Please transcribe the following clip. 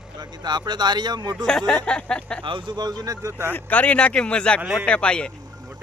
બાકી તો આપણે તો આરી મોઢું જ જોઈએ, આવજુ બાવજુ નથી જોતા. કરી નાખી મજાક મોટે પાયે. મોટે.